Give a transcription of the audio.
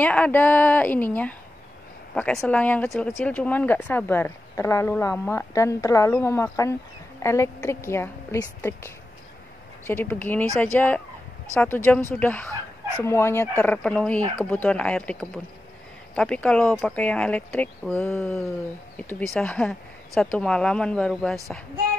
Ya ada ininya, pakai selang yang kecil-kecil, cuman nggak sabar, terlalu lama dan terlalu memakan elektrik ya, listrik. Jadi begini saja 1 jam sudah semuanya terpenuhi kebutuhan air di kebun. Tapi kalau pakai yang elektrik, wah, itu bisa satu malaman baru basah.